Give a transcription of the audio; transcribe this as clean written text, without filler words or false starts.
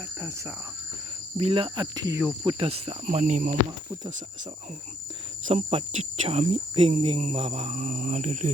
ทัสสะ วิระอัตถิโยพุทธัสสะมณีมะมะพุทธัสสะสะโห สัมปัตจิตฉามิเพ่งเพ่งวาวาลือ